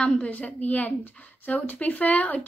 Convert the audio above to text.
Numbers at the end. So to be fair, I